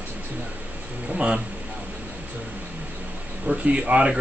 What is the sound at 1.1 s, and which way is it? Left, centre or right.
Speech, right.